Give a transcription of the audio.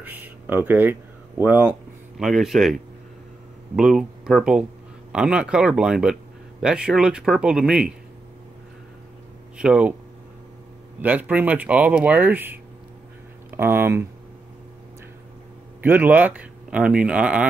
Okay, well, like I say, blue, purple. I'm not colorblind, but that sure looks purple to me. So that's pretty much all the wires. Good luck. I mean,